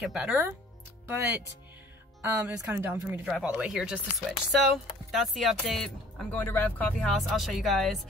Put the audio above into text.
It better, but it was kind of dumb for me to drive all the way here just to switch. So that's the update. I'm going to Rev Coffeehouse. I'll show you guys.